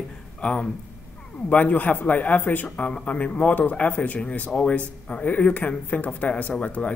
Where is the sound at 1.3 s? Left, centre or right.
Left.